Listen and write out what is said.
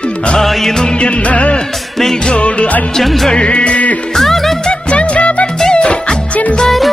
ஆயினும் என்ன நெஞ்சோடு அச்சங்கள். ஆனந்த சங்கமத்தில் அச்சம் வரும்.